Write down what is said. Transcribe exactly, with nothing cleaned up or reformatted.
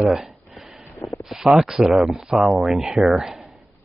A fox that I'm following here.